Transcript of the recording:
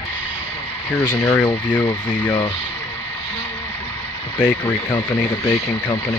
Here's an aerial view of the bakery company, the baking company.